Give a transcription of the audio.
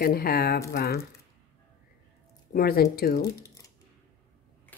Can have more than two.